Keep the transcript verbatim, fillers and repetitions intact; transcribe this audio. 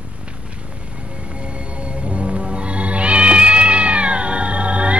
(no speech)